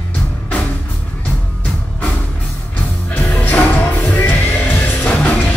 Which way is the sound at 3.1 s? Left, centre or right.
Left.